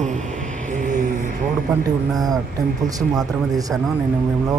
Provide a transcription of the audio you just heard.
ఈ రోడ్డు పంటి ఉన్న టెంపుల్స్ మాత్రమే తీశాను నేను.